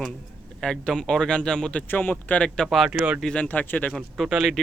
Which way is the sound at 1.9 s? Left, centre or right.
Left.